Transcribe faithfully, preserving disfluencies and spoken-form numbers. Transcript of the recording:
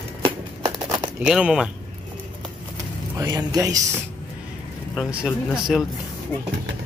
Igano mo, ma. Ayan guys. Sobrang sealed na sealed. Oh.